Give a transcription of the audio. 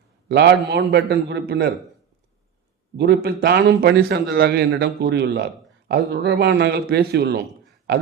Lord Mountbatten குரூப்பில் தானும் பணி சேர்ந்ததாக என்னிடம் கூறியுள்ளார். அது தொடர்பாக நாங்கள் பேசியுள்ளோம்.